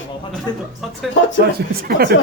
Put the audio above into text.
화채.